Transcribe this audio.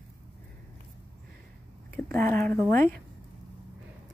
Get that out of the way.